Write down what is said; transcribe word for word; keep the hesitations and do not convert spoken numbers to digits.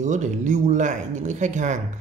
Để lưu lại những cái khách hàng.